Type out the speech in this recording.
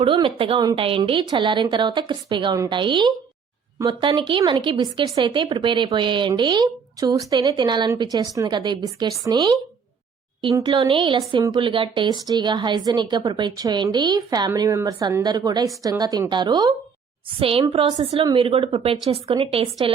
ఇప్పుడు మెత్తగా ఉంటాయండి, చల్లారిన తర్వాత క్రిస్పీగా ఉంటాయి. మొత్తానికి మనకి బిస్కెట్స్ అయితే ప్రిపేర్ అయిపోయాయండి. చూస్తేనే తినాలనిపించేస్తుంది కదా ఈ బిస్కెట్స్ని. ఇంట్లోనే ఇలా సింపుల్గా, టేస్టీగా, హైజెనిక్గా ప్రిపేర్ చేయండి. ఫ్యామిలీ మెంబర్స్ అందరూ కూడా ఇష్టంగా తింటారు. సేమ్ ప్రాసెస్లో మీరు కూడా ప్రిపేర్ చేసుకుని టేస్ట్ ఎలా